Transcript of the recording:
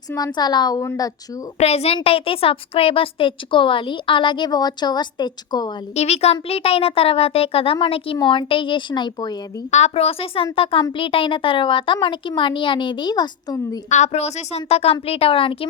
Months అలా ఉండొచ్చు. Present అయితే సబ్స్క్రైబర్స్ తెచ్చుకోవాలి, అలాగే వాచ్ అవర్స్ తెచ్చుకోవాలి. ఇవి కంప్లీట్ అయిన తర్వాతే కదా మనకి మానిటైజేషన్ అయిపోయేది. ఆ ప్రాసెస్ అంతా కంప్లీట్ అయిన తర్వాత మనకి మనీ అనేది వస్తుంది. ఆ ప్రాసెస్ అంతా కంప్లీట్ అవడానికి.